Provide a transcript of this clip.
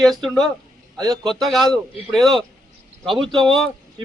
చేస్తుండో అదే కొత్త కాదు. ఇప్పుడు ఏదో ప్రభుత్వమో.